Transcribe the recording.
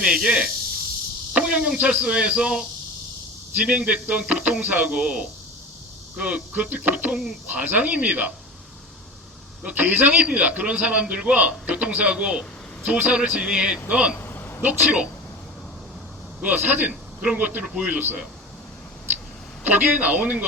에게 통영경찰서에서 진행됐던 교통사고, 그것도 교통과장입니다. 그 계장입니다. 그런 사람들과 교통사고 조사를 진행했던 녹취록, 그 사진, 그런 것들을 보여줬어요. 거기에 나오는